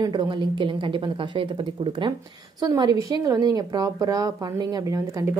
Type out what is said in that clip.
வேணுன்றவங்க லிங்க் இல்லைங்க, கண்டிப்பாக அந்த கஷாயத்தை பற்றி கொடுக்குறேன். ஸோ இந்த மாதிரி விஷயங்கள் வந்து நீங்கள் ப்ராப்பராக பண்ணீங்க அப்படின்னா வந்து கண்டிப்பாக.